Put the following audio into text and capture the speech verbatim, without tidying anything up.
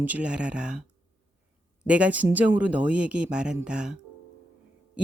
줄 알아라. 내가 진정으로 너희에게 말한다.